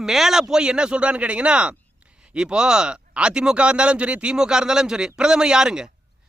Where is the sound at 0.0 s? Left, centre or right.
Centre.